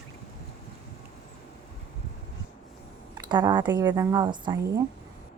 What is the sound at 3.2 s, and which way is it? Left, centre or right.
Speech, centre.